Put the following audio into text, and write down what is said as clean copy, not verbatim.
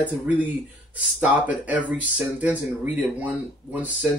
To really stop at every sentence and read it one sentence.